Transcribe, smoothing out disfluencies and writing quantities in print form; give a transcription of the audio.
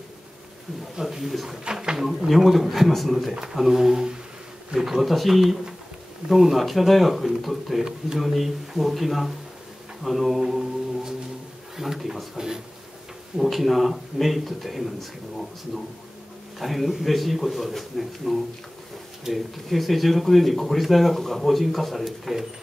あといいですか。日本語でございますので、私どもの秋田大学にとって非常に大きな、なんて言いますかね、大きなメリットって変なんですけども、大変嬉しいことはですね、平成16年に国立大学が法人化されて。